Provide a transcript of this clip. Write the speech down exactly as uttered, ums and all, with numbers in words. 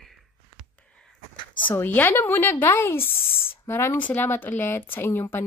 So, yan na muna guys! Maraming salamat ulit sa inyong panonood.